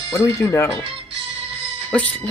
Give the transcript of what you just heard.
What do we do now? Let's